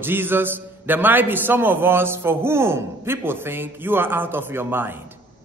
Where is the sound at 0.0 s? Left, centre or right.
Centre.